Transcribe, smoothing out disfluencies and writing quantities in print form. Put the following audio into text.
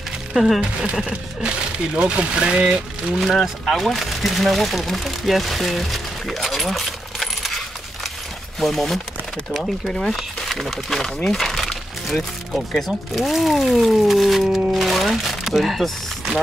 Y luego compré unas aguas. ¿Quieres un agua por lo pronto? Yes, please. Sí, agua. One moment. Ahí te va. Thank you very much. Una para ti, una para mí. Ritz con queso. Ooh. Doritos.